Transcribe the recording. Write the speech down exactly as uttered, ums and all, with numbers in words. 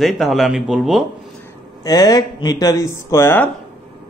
যাই, তাহলে আমি বলবো এক মিটার স্কোয়ার।